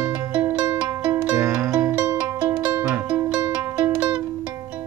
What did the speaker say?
Dapat.